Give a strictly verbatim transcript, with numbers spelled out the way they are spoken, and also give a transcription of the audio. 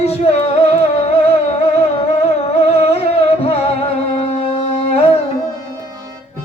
शोभा.